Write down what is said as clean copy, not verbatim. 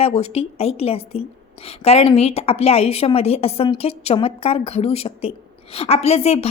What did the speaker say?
गोष्टी ऐकल्या असतील, कारण मीठ आपल्या आयुष्यामध्ये असंख्य चमत्कार घडवू शकते. आपलं जे